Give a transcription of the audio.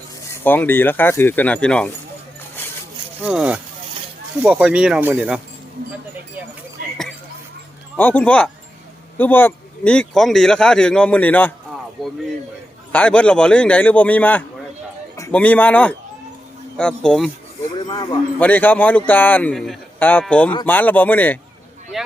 ของดีราคาถืกกันนะพี่น้อง เออ คือบ่ค่อยมีเนาะมื้อนี้เนาะ อ๋อ คุณพ่อ คือบ่มีของดีราคาถืกเนาะมื้อนี้เนาะ บ่มี ขายเบิดแล้วบ่ หรือจั่งใด หรือบ่มีมา บ่ได้ขาย บ่มีมาเนาะ ครับผม บ่ได้มาบ่ สวัสดีครับ ฮ้อยลูกตาล ครับผม หมานแล้วบ่มื้อนี้